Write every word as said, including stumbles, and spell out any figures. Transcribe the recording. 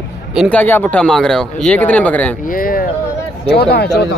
इनका क्या पुट्ठा मांग रहे हो? ये कितने बकरे हैं? ये चौदह। चौदह।